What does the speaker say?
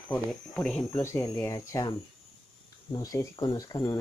Por ejemplo, se le echa, no sé si conozcan una.